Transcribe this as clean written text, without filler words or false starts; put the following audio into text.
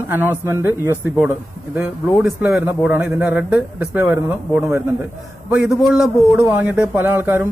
Announcement USB board. ഇത് blue display വരുന്ന ബോർഡാണ്. ഇതിന്റെ റെഡ് ഡിസ്പ്ലേ വരുന്നതും ബോർഡും വരുന്നുണ്ട്. അപ്പോൾ ഇതുപോലുള്ള ബോർഡ് വാങ്ങിയിട്ട് പല ആൾക്കാരും